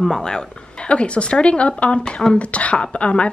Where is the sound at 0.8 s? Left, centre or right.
Left.